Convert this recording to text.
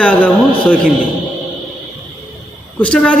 సోకింది. కుష్ఠవ్యాధి.